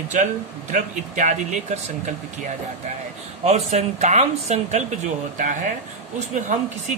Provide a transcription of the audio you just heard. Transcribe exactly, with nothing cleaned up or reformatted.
जल, द्रव्य इत्यादि लेकर संकल्प किया जाता है। और संकाम संकल्प जो होता है उसमें हम किसी।